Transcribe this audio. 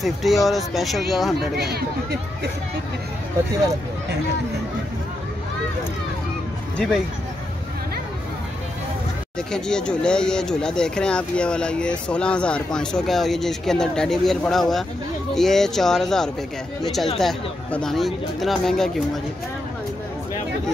50 और स्पेशल जो 100 का है। पत्ती वाला जी भाई। देखें जी ये झूले, ये झूला देख रहे हैं आप, ये वाला ये 16,500 का है और ये जिसके अंदर टेडी बियर पड़ा हुआ है ये 4,000 रुपये का है। ये चलता है, पता नहीं कितना महंगा क्यों है जी।